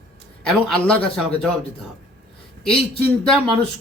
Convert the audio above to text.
এবং আল্লাহর কাছে আমাকে জবাব দিতে হবে। এই চিন্তা মানুষ।